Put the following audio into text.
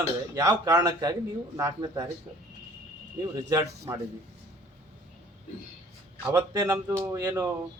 ಅಂದರೆ ಯಾವ ಕಾರಣಕ್ಕಾಗಿ ನೀವು 4ನೇ ತಾರೀಕು ನೀವು ರಿಸಲ್ಟ್ ಮಾಡಿದ್ವಿ? ಅವತ್ತೇ ನಮ್ಮದು ಏನು.